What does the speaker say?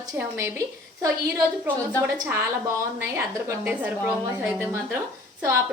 Maybe. So ఈ రోజు promos కూడా చాలా బాగున్నాయి, అద్దరు కొట్టేశారు ప్రోమోస్ అయితే మాత్రం. సో ఆ